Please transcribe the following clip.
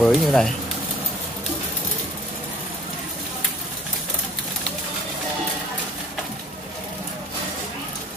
Mới như này.